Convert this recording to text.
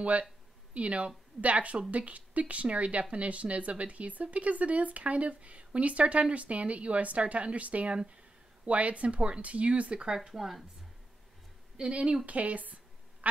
What, you know, the actual dictionary definition is of adhesive, because it is kind of, when you start to understand it, you start to understand why it's important to use the correct ones. In any case,